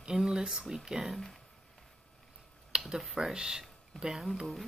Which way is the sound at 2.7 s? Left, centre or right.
Centre.